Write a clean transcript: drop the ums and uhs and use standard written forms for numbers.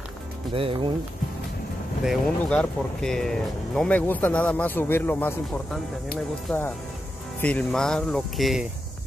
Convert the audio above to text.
De un lugar, porque no me gusta nada más subir lo más importante. A mí me gusta filmar lo que